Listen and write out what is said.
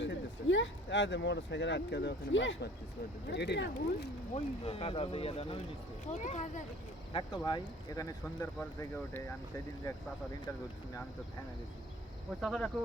আজ motor cycle আটকে দেয়, ওখানে মাছ মারতেছে। এটি না। এক তো ভাই এখানে সন্ধ্যার পর জেগে ওঠে। আমি সেদিন যে এক চাচার ইন্টারভিউ শুনে আমি তো থেমে গেছি। ওই চাচাটা।